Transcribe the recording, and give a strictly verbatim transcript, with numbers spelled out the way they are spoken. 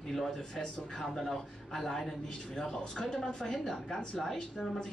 Die Leute fest und kamen dann auch alleine nicht wieder raus. Könnte man verhindern, ganz leicht, wenn man sich